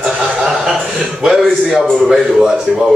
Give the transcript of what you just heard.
Where is the album available, actually? While